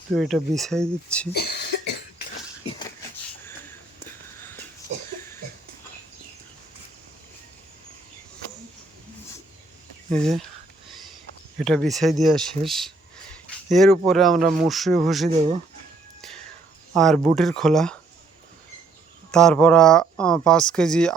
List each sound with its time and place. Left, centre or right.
0.2 s speech: centre
1.3 s cough: left
10.1 s speech: centre
11.6 s speech: centre
16.9 s speech: centre
19.3 s speech: centre